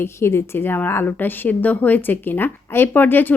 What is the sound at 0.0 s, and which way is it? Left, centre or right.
A woman's voice, left.